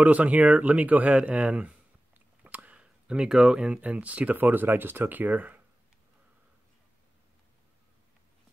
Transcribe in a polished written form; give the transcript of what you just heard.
Photos on here. Let me go ahead and let me go and see the photos that I just took here.